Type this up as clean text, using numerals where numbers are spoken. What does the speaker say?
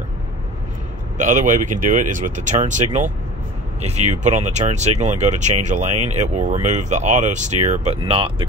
The other way we can do it is with the turn signal. If you put on the turn signal and go to change a lane, it will remove the auto steer, but not the